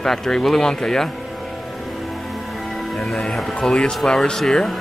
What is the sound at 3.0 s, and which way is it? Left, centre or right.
Speech, centre.